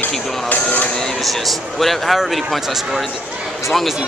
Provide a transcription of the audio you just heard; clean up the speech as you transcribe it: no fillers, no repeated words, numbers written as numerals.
Keep doing what I was doing, and it was just whatever, however many points I scored, as long as we